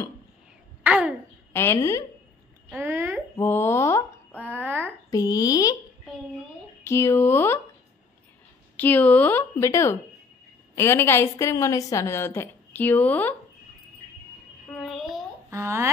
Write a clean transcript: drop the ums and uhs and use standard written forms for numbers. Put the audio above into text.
N O P Q Q. Bit, ఇక నీకు ice cream కొనిస్తాను చదివితే. Q R.